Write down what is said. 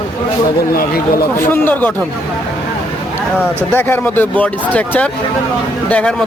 Double নাভি গলা। খুব সুন্দর গঠন। আচ্ছা, দেখার মতো বডি স্ট্রাকচার, দেখার মতো।